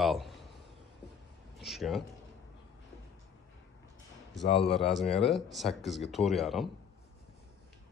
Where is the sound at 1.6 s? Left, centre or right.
Centre.